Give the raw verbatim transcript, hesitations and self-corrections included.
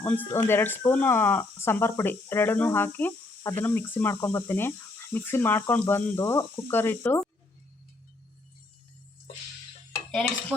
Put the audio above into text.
ಒಂದು ಒಂದು ಎರಡು ಸ್ಪೂನು ಸಾಂಬಾರು ಪುಡಿ ಎರಡನ್ನೂ ಹಾಕಿ ಅದನ್ನು ಮಿಕ್ಸಿ ಮಾಡ್ಕೊಂಡು ಬರ್ತೀನಿ. ಮಿಕ್ಸಿ ಮಾಡ್ಕೊಂಡು ಬಂದು ಕುಕ್ಕರ್ ಇಟ್ಟು ಎರಡು ಸ್ಪೂನ್.